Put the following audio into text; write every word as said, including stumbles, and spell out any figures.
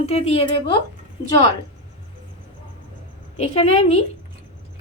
মধ্যে দিয়ে দেব জল। এখানে আমি।